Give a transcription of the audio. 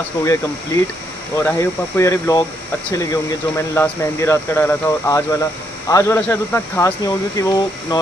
हो गया कंप्लीट। और I hope आपको यार व्लॉग अच्छे लगे होंगे जो मैंने लास्ट मेहंदी रात का डाला था। और आज वाला शायद उतना खास नहीं होगा क्योंकि वो।